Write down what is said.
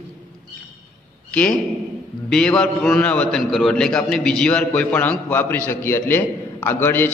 કે બે વાર પુનરાવર્તન કરવું, એટલે કે આપણે બીજી વાર કોઈ પણ અંક વાપરી શકીએ. એટલે આગળ જે.